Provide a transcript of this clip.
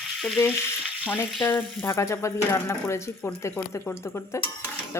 তো বেশ অনেকটা ঢাকা চাপা দিয়ে রান্না করেছি, করতে করতে করতে করতে।